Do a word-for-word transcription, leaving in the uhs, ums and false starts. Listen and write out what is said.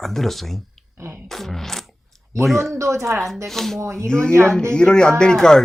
안 들었어. 네, 그 머리 이론도 잘 안 되고 뭐 이론이 안 되니까 이론, 이론이 안 되니까.